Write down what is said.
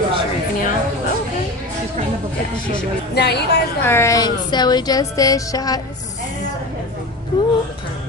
Okay. Now you guys. All right, so we just did shots. Ooh.